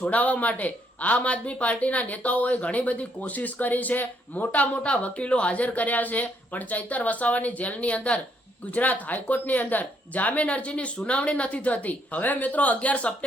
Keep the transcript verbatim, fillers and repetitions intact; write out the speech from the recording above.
છોડાવવા માટે આમ આદમી પાર્ટીના નેતાઓએ ઘણી બધી કોશિશ કરી છે, મોટા મોટા વકીલો હાજર કર્યા છે, પણ ચૈતર વસાવાની જેલની અંદર ગુજરાત હાઈકોર્ટની અંદર જામીન અરજીની સુનાવણી નથી થતી. હવે મિત્રો, અગિયાર સપ્ટેમ્બર.